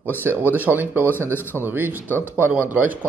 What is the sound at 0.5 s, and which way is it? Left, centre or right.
Speech, centre.